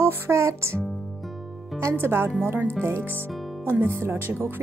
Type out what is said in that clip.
Alfred, and about modern takes on mythological